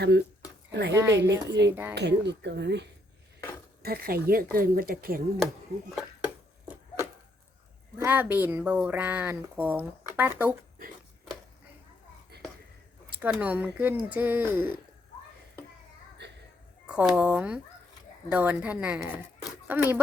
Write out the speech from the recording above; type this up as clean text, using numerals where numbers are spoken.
ำไหลเละๆแข็งอีกก่อนไหม ถ้าไข่เยอะเกินก็จะแข็งหมด บ้าบิ่นโบราณของป้าตุ๊ก ขนมขึ้นชื่อ ของ ดอนธนา ก็มี